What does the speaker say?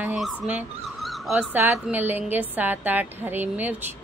है इसमें। और साथ में लेंगे 7-8 हरी मिर्च।